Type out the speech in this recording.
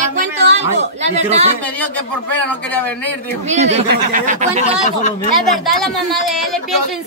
Te cuento algo, la verdad. Me dijo que por pena no quería venir, dijo. Mire, te cuento algo. La verdad, la mamá de él es bien